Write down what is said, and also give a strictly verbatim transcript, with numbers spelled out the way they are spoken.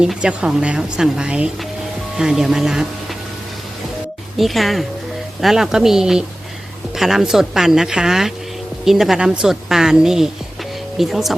เจ้าของแล้วสั่งไว้ อ่าเดี๋ยวมารับ นี่ค่ะ แล้วเราก็มี ผาลำสดปั่นนะคะ อินทผลัมสดปั่นนี่ มีทั้งสอง